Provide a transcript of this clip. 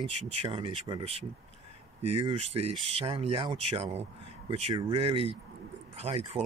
Ancient Chinese medicine. You use the Sanyao channel, which are really high quality.